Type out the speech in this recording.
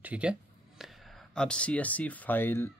ठीक है। अब CSC file.